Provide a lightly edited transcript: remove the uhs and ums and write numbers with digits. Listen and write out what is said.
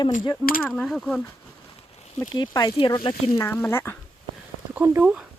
มันเยอะมากนะทุกคน เมื่อกี้ไปที่รถแล้วกินน้ำมาแล้ว ทุกคนดู